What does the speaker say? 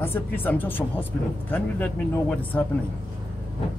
I said, "Please, I'm just from hospital. Can you let me know what is happening?"